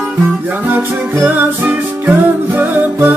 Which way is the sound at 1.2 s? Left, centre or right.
Right.